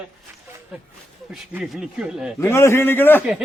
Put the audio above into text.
ക്ഷീണിക്കൂലേ? നിങ്ങൾ ക്ഷീണിക്കണേ.